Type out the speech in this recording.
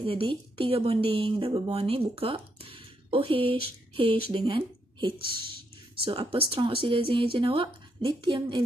Jadi tiga bonding, double bond ni buka OH, H dengan H. So apa strong oxidizing agent awak? Lithium.